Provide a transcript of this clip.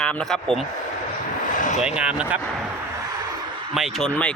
ามนะครับผม สวยงามนะครับ ไม่ชนไม่